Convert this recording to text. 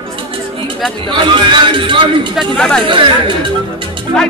Bóyá kí n gbà báyìí. Bóyá kí n gbà báyìí.